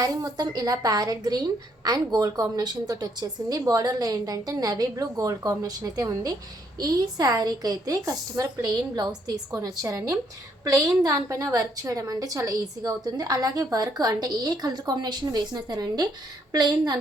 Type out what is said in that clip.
శారీ మొత్తం ఇలా parrot green and gold combination తోటి వచ్చేసింది. బార్డర్లో ఏంటంటే navy blue gold combination అయితే ఉంది. ఈ శారీకి అయితే customer plain blouse తీసుకొని వచ్చారండి. ప్లెయిన్ దానిపైన వర్క్ చేయడం అంటే చాలా ఈజీగా అవుతుంది. అలాగే వర్క్ అంటే ఏ కలర్ కాంబినేషన్ వేసినా సరే అండి, ప్లెయిన్ దాని.